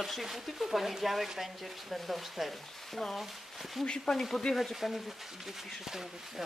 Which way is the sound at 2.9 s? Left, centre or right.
Centre.